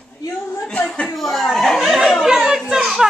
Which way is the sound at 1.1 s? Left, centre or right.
Centre.